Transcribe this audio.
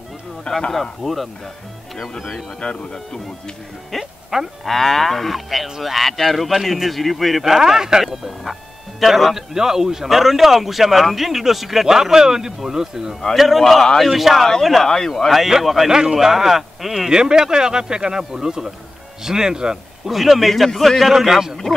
Kutambira bhora mudhara. Yakutoda zvatariro katombonzwisisa. Ah, Tariro pane nezviripo here papa? Tariro Ndewa uyu shama. Tariro ndewangu shamari, ndini ndidosvikira Tariro. Wako iwe ndibholose. Tariro ndewa iwe sha, ona. Aiwa, Aiwa kaniwa. Hembe yako yakapfeka nabholoso ka. Zvinoenderana. Zvinomecha because Tariro.